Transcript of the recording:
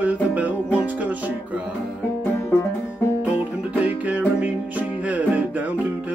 With a belt once 'cause she cried. Told him to take care of me, she headed down to